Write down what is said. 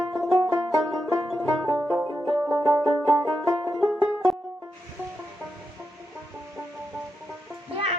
Ya.